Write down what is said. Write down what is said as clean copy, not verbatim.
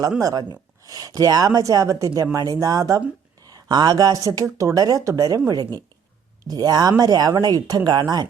നിറഞ്ഞു. രാമചാപത്തിന്റെ മണിനാദം ആകാശത്തിൽ തുടരെ തുടരെ മുഴങ്ങി. രാമരാവണ യുദ്ധം കാണാൻ.